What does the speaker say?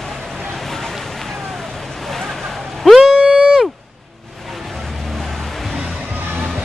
Woo!